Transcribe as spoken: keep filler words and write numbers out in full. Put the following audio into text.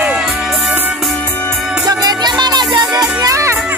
Jogetnya mana jogetnya?